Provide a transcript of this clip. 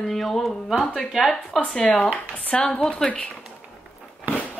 Numéro 24. Oh, c'est un gros truc.